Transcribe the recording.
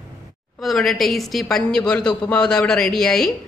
അപ്പോൾ നമ്മുടെ ടേസ്റ്റി പഞ്ഞ് പോലത്തെ ഉപ്പുമാവ് അവിടെ റെഡിയായി.